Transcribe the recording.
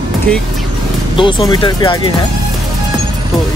ठीक 200 मीटर पे आगे है। तो।